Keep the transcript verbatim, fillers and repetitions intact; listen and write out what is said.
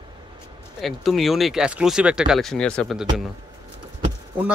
একদম unique exclusive একটা collection নিয়ে আসছে আপনাদের জন্য। ওড়না।